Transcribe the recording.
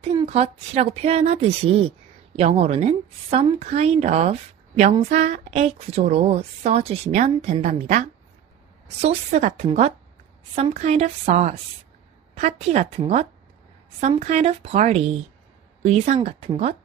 같은 것이라고 표현하듯이 영어로는 some kind of 명사의 구조로 써주시면 된답니다. 소스 같은 것, some kind of sauce. 파티 같은 것, some kind of party. 의상 같은 것,